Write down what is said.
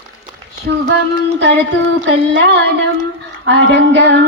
Shubham করতু Kalyanam আরঙ্গম।